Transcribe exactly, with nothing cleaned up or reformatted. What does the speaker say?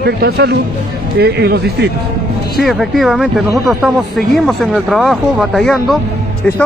Respecto a salud eh, en los distritos. Sí, efectivamente, nosotros estamos, seguimos en el trabajo, batallando. Estamos